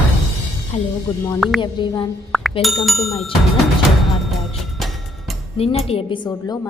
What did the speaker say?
Hello, good morning everyone. Welcome to my channel Jawahar Daksh. నిన్నటి ఎపిసోడ్లో.